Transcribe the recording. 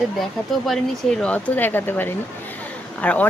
দেখাতেও পারিনি, সেই রথও দেখাতে পারিনি। আর।